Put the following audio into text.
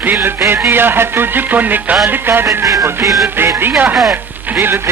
दिल दे दिया है तुझको निकाल कर जी, हो दिल दे दिया है, दिल।